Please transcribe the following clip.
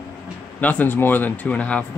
Nothing's more than 2.5